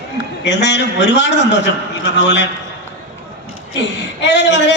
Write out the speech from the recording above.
എന്തായാലും ഒരുപാട് സന്തോഷം ഈ പറഞ്ഞ പോലെ. ഏതായാലും വളരെ.